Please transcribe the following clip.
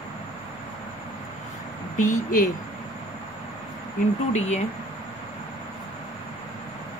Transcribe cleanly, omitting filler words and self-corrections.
dA into dA.